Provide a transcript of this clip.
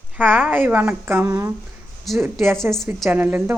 Hi, வணக்கம். எஸ்எஸ்வி சேனல்லேருந்து.